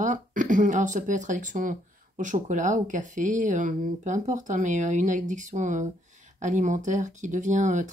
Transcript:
Alors ça peut être addiction au chocolat, au café, peu importe, hein, mais une addiction alimentaire qui devient